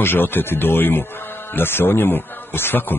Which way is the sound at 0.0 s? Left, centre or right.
Left.